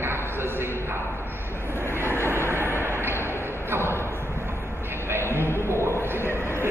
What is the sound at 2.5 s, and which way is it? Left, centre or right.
Vehicle, right.